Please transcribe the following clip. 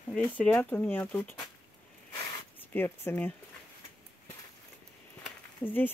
Весь ряд у меня тут с перцами. Здесь